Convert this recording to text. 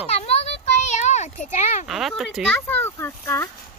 안 먹을 거예요, 대장. 알았다, 둘. 까서 갈까?